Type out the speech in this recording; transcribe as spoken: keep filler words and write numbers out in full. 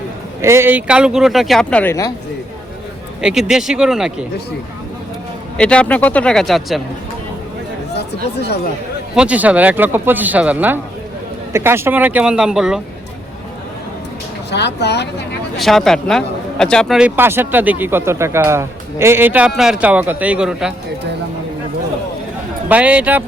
এই এই কালো গরুটা কি আপনারই না? এ কি দেশি গরু নাকি? এটা আপনি কত টাকা চাচ্ছেন? পঁচিশ হাজার। পঁচিশ হাজার, এক লক্ষ পঁচিশ হাজার না? তো কাস্টমাররা কেমন দাম বললো? সাত আট। সাত আট না? আচ্ছা, আপনার এই পাশেরটা দেখি কত টাকা। এই এটা আপনার চাওয়া কত এই গরুটা? এটা ভাই এটা?